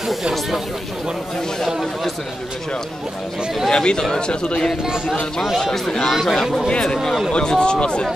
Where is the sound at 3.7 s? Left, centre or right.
Left.